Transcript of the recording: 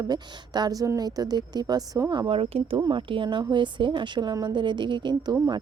তার জন্যই তো দেখতেই পাচ্ছ আবারও কিন্তু মাটি আনা হয়েছে। আসলে আমাদের এদিকে কিন্তু মাটি।